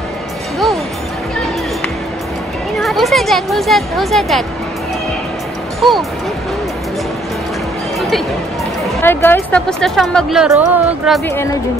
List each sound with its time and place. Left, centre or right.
2.8 s a woman's voice: centre
5.8 s speech: centre
9.0 s a woman's voice: centre